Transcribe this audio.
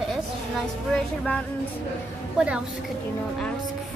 It's nice bridge and mountains. What else could you not ask?